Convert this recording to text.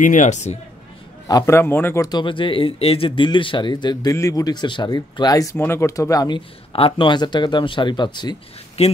কিনে আসছি। আপনারা মনে করতে হবে যে এই যে দিল্লির শাড়ি, যে দিল্লি বুটিক্সের শাড়ি প্রাইস মনে করতে হবে আমি 8-9 হাজার টাকাতে আমি শাড়ি পাচ্ছি, কিন্তু।